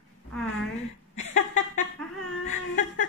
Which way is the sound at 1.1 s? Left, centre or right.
Centre.